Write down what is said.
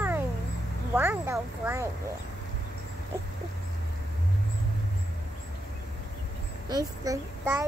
Wonderful. It's the